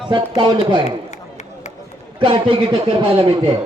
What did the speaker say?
57 point. काटे की टक्कर पाहायला मिळते.